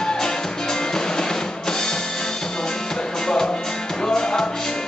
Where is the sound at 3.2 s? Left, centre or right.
Left.